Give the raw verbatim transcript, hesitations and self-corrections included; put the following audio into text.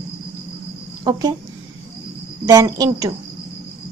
Okay, then into.